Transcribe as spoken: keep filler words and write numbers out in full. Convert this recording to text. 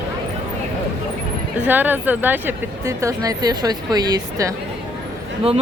Зараз задача піти та знайти щось поїсти. Бо ми